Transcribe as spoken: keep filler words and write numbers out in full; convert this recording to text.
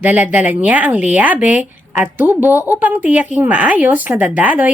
Dala-dala niya ang liyabe at tubo upang tiyaking maayos na dadaloy.